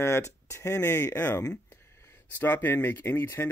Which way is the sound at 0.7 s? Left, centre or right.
Left.